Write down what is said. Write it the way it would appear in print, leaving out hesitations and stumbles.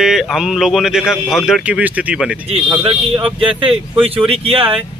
हम लोगों ने देखा भगदड़ की भी स्थिति बनी थी। जी, भगदड़ की। अब जैसे कोई चोरी किया है।